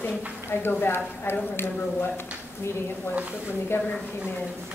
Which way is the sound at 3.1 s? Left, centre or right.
Right.